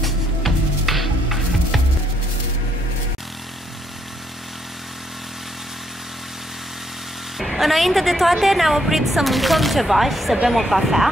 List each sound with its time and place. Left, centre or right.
0.0 s music: centre
7.3 s a woman's voice: centre